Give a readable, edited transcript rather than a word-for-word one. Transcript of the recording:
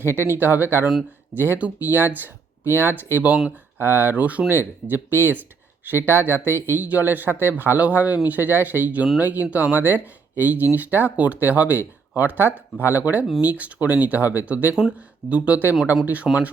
ঘেঁটে নিতে হবে, কারণ যেহেতু পেঁয়াজ এবং রসুনের যে পেস্ট সেটা যাতে এই জলের সাথে ভালোভাবে মিশে যায় সেই জন্যই কিন্তু আমাদের এই জিনিসটা করতে হবে, অর্থাৎ ভালো করে মিক্সড করে নিতে হবে। তো দেখুন দুটোতে মোটামুটি সমান।